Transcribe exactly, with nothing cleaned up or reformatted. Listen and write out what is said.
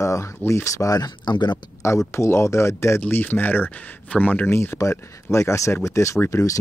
uh, leaf spot, I'm gonna, I would pull all the dead leaf matter from underneath. But like I said, with this reproducing